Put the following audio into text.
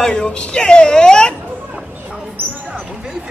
Yo. Shit!